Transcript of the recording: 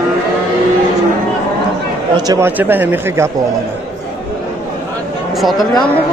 Ocha-bacha hamihi gap mana. Sotilganmi bu?